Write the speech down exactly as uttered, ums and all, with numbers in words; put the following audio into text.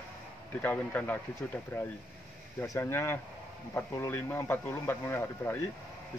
Dikawinkan lagi sudah berahi. Biasanya empat puluh lima, empat puluh, empat puluh lima hari berahi.